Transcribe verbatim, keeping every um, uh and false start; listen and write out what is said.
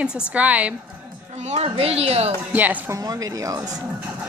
And subscribe. For more videos. Yes, for more videos.